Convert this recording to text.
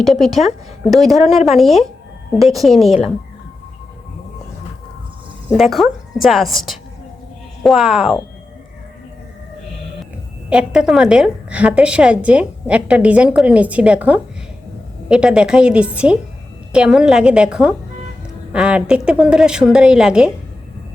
দুইটা পিঠা দুই ধরনের বানিয়ে দেখিয়ে নিয়ে এলাম। দেখো জাস্ট ওয়াও। একটা তোমাদের হাতের সাহায্যে একটা ডিজাইন করে নিচ্ছি, দেখো এটা দেখাইয়ে দিচ্ছি কেমন লাগে দেখো। আর দেখতে বন্ধুরা সুন্দরই লাগে।